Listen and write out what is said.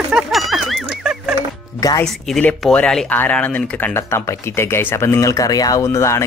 Guys, ഇതിലെ പോരാളി ആരാണെന്ന് എനിക്ക് കണ്ടെത്താൻ പറ്റിയിട്ട ഗൈസ്. അപ്പം നിങ്ങൾക്കറിയാവുന്നതാണ്.